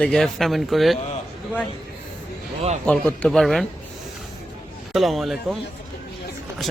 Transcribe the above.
থেকে পেমেন্ট করে কল করতে পারবেন। আসসালামু আলাইকুম। আশা